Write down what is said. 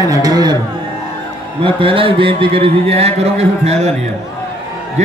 نہ کرو یار، میں پہلاں وی بینتی کری سی، جے اے کرو گے فیر فائدہ نہیں یار۔